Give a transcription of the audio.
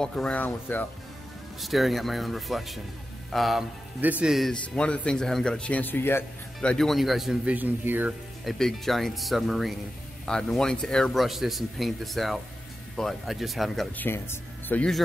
Walk around without staring at my own reflection. This is one of the things I haven't got a chance to yet, but I do want you guys to envision here a big giant submarine. I've been wanting to airbrush this and paint this out, but I just haven't got a chance. So use your